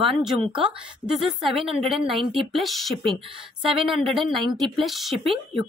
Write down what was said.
One jhumka. This is 790 plus shipping. 790 plus shipping. You